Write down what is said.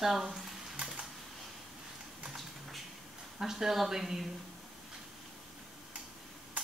Tavo. Aš tave labai myliu.